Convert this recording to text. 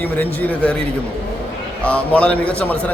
രഞ്ജിയിൽ കയറിയിരിക്കുന്നു. വളരെ മികച്ച മത്സരം.